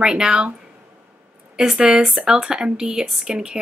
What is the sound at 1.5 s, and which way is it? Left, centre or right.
Speech, centre.